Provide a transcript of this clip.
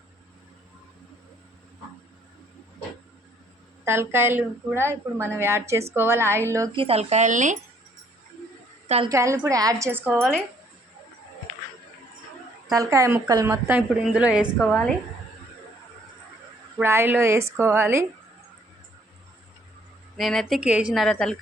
తలకాయలు కూడా ఇప్పుడు మనం యాడ్ చేసుకోవాలి ఆయిల్లోకి. తలకాయల్ని కూడా యాడ్ చేసుకోవాలి. తలకాయ ముక్కలు మొత్తం ఇప్పుడు ఇందులో వేసుకోవాలి. ఇప్పుడు ఆయిల్లో వేసుకోవాలి. నేనైతే కేజీన్నర తలకాయ.